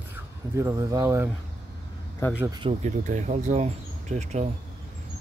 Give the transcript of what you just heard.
Wirowywałem. Także pszczółki tutaj chodzą, czyszczą.